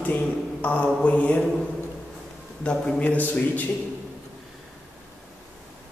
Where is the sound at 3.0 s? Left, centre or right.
Left.